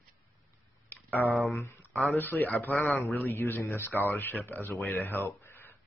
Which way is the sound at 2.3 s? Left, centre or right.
Left.